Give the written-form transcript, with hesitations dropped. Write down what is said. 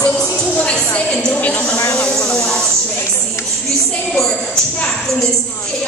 So listen to what I say and don't let my words go astray. See, you say we're trapped in this chaotic.